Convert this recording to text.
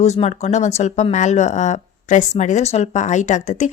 Loose ಮಾಡ್ಕೊಂಡು ಒಂದು ಸ್ವಲ್ಪ ಮ್ಯಾಲ್ ಪ್ರೆಸ್ ಮಾಡಿದ್ರೆ ಸ್ವಲ್ಪ ಹೈಟ್ ಆಗ್ತೈತಿ.